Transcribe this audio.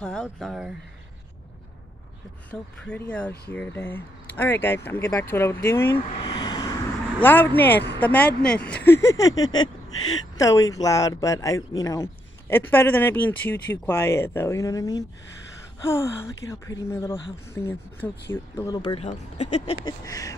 Clouds are. It's so pretty out here today. All right, guys, I'm gonna get back to what I was doing. Loudness, the madness. It's always loud, but it's better than it being too quiet, though. You know what I mean? Oh, look at how pretty my little house thing is. It's so cute, the little birdhouse.